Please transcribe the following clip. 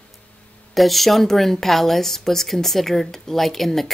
The Schönbrunn Palace was considered like in the